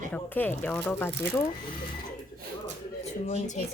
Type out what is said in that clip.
이렇게 여러 가지로 주문.